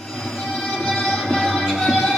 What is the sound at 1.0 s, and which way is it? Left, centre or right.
Music, centre.